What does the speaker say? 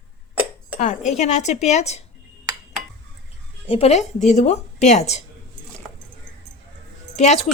আর এইখানে আছে পেঁয়াজ, এরপরে দিয়ে দেবো পেঁয়াজ। পেঁয়াজ।